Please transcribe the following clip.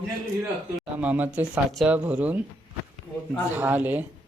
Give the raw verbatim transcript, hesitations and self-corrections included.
आता मामाचे साचा भरून झाले.